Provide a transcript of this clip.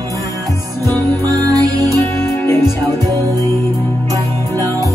Hạ sương mai để chào đời bằng lòng.